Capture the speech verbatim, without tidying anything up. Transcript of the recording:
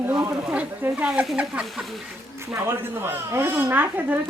এরকম নাকে ধরে।